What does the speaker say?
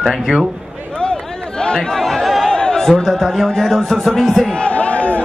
Thank you. Next. जोरदार तालियां हो जाए दोस्तों सभी से।